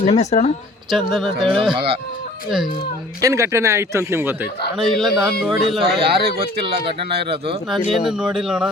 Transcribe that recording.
ನಿಮ್ಮ ಹೆಸರಣ್ಣ? ಚಂದನ್ ಅಂತ ಹೇಳಿ. ಮಗ. ಏನ್ ಘಟನೆ ಆಯ್ತು ಅಂತ ನಿಮ್ಗೆ ಗೊತ್ತಾಯ್ತು? ಅಣ್ಣ, ಇಲ್ಲ, ನಾನು ನೋಡಿಲ್ಲ. ಯಾರಿಗೂ ಗೊತ್ತಿಲ್ಲ ಘಟನೆ ಇರೋದು. ನಾನೇನು ನೋಡಿಲ್ಲ ಅಣ್ಣ.